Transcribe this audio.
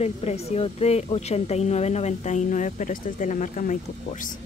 El precio de $89.99, pero este es de la marca Michael Kors.